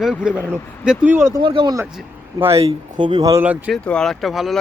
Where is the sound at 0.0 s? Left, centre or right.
Centre.